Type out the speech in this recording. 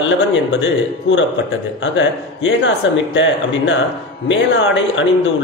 வல்லவன் என்பது கூறப்பட்டது. ஆக ஏகாசமிட்ட அப்படின்னா மேலாடை அணிந்து.